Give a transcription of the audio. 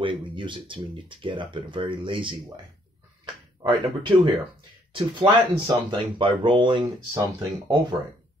Way we use it to mean to get up in a very lazy way. All right, number two here. To flatten something by rolling something over it.